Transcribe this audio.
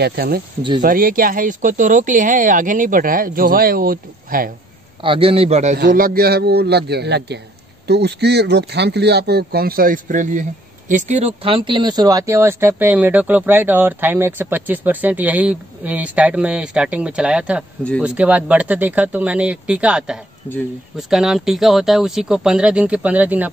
थे हमें। पर ये क्या है, इसको तो रोक लिए है, आगे नहीं बढ़ रहा है, जो है वो है, आगे नहीं बढ़ रहा है, जो लग गया है वो लग गया है, लग गया है। तो उसकी रोकथाम के लिए आप कौन सा स्प्रे लिए हैं? इसकी रोकथाम के लिए मैं शुरुआती अवस्था पे इमिडाक्लोप्राइड और थाइमेक्स 25% यही स्टार्टिंग में चलाया था। उसके बाद बढ़ते देखा तो मैंने एक टीका आता है, उसका नाम टीका होता है, उसी को 15 दिन के 15 दिन।